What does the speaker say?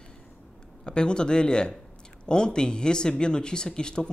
A pergunta dele é: ontem recebi a notícia que estou com